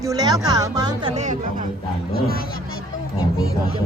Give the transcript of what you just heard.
อยู่แล้วค่ะ มาตั้งแต่แรกแล้วค่ะ การเด้อ บูชา